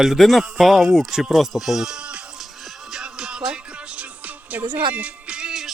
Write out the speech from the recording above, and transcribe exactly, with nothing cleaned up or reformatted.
Людина павук чи просто павук? Це дуже гарно.